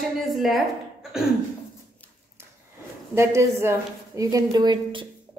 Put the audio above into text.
Is left. That is, you can do it.